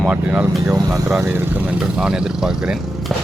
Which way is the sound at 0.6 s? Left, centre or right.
Right.